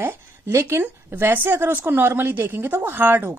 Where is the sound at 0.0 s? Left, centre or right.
Right.